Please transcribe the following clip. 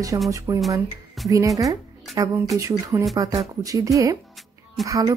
চামচ পরিমাণ ভিনেগার এবং কিছু ধনেপাতা কুচি দিয়ে ভালো